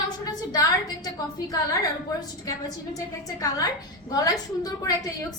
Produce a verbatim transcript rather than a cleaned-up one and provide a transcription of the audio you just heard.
অংশটা হচ্ছে ডার্ক একটা কফি কালার, আর উপরে হচ্ছে ক্যাপাচিনো টাইপ একটা কালার। গলায় সুন্দর করে একটা ইয়োক।